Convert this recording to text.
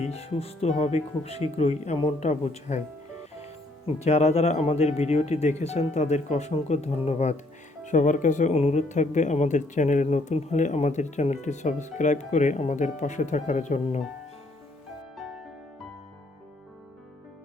সুস্থ হবে খুব শীঘ্রই এমনটা বোঝায়। যারা যারা আমাদের ভিডিওটি দেখেছেন তাদেরকে অসংখ্য ধন্যবাদ। সবার কাছে অনুরোধ থাকবে, আমাদের চ্যানেলে নতুন হলে আমাদের চ্যানেলটি সাবস্ক্রাইব করে আমাদের পাশে থাকার জন্য।